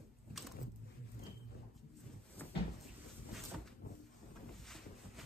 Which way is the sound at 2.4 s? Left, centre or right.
Centre.